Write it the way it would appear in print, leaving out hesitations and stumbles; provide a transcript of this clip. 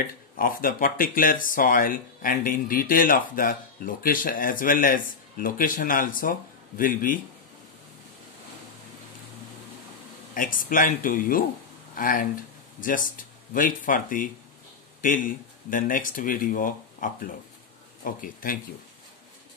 Of the particular soil and in detail of the location as well as location also will be explained to you, and just wait for the till the next video upload. Okay, thank you.